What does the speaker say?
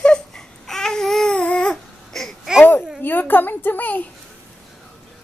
Oh, you're coming to me.